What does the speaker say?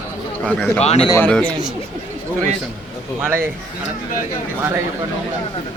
பாருங்க, இதில் முன்னுக்கு வந்து மழை மழை.